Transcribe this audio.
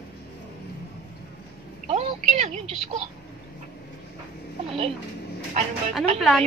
Oh, okay lang yun, Diyos ko. Ano ba? Anong plano?